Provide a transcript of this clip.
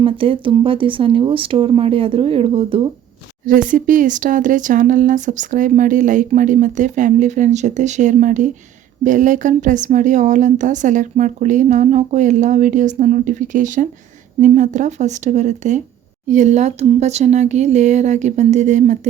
ಮತ್ತು ತುಂಬ ದಿವಸ ನೀವು ಸ್ಟೋರ್ ಮಾಡಿ ಆದರೂ ಇಡ್ಬೋದು. ರೆಸಿಪಿ ಇಷ್ಟ ಆದರೆ ಚಾನಲ್ನ ಸಬ್ಸ್ಕ್ರೈಬ್ ಮಾಡಿ, ಲೈಕ್ ಮಾಡಿ ಮತ್ತು ಫ್ಯಾಮಿಲಿ ಫ್ರೆಂಡ್ಸ್ ಜೊತೆ ಶೇರ್ ಮಾಡಿ. Bell icon press ಮಾಡಿ ಆಲ್ ಅಂತ ಸೆಲೆಕ್ಟ್ ಮಾಡ್ಕೊಳ್ಳಿ. ನಾನು ಹಾಕೋ ಎಲ್ಲ ವೀಡಿಯೋಸ್ನ ನೋಟಿಫಿಕೇಷನ್ ನಿಮ್ಮ ಹತ್ರ ಫಸ್ಟ್ ಬರುತ್ತೆ. ಎಲ್ಲ ತುಂಬ ಚೆನ್ನಾಗಿ ಲೇಯರ್ ಆಗಿ ಬಂದಿದೆ ಮತ್ತು.